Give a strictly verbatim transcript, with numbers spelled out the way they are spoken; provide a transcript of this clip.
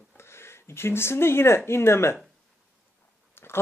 İkincisinde yine inneme.